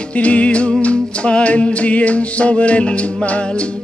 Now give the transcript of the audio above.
Triunfa el bien sobre el mal.